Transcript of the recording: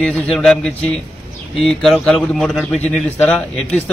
శ్రీశైలం డ్యామ్కి ఇచ్చి ఈ కల్వకుర్తి మోటార్ నడిపించి నీళ్ళు ఇస్తారా? ఎట్లా ఇస్తారు?